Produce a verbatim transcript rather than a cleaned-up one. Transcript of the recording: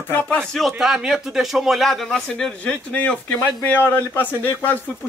Trapaceou, tá? A minha tu deixou molhada, não acendeu de jeito nenhum. Eu fiquei mais de meia hora ali pra acender e quase fui pro